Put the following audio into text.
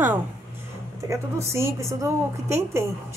Não. Até que é tudo simples, tudo o que tem, tem.